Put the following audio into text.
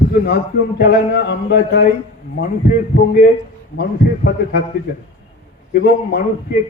শুধু নার্সিংহোম চালায় না, আমরা চাই মানুষের সঙ্গে মানুষের সাথে থাকতে চাই এবং মানুষকে।